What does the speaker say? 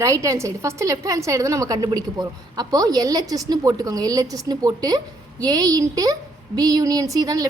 Right hand side. First left hand side தான் நம்ம கண்டுபிடிக்க போகிறோம். அப்போது எல்ஹெச்எஸ்னு போட்டுக்கோங்க. எல்ஹெச்எஸ்னு போட்டு A into B union C தான்.